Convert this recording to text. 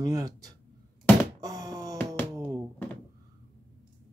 Yet. Oh.